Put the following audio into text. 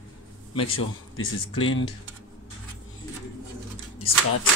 Make sure this is cleaned, this part.